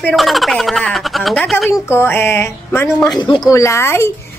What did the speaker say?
Pero walang pera. Ang gagawin ko, eh, mano-manong kulay.